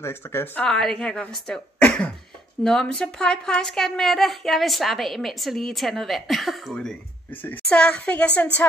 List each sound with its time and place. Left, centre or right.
0.0 s speech: left
0.7 s a woman's voice: centre